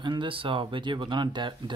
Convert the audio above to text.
In this video, we're going to